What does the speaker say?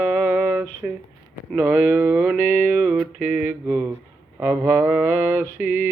নয়নে ওঠে গো আভাসী।